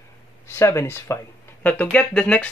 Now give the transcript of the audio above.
7 is 5. Now to get the next